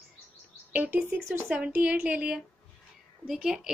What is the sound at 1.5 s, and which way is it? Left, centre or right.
Speech, right.